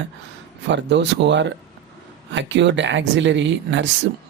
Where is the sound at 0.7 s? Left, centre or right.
Right.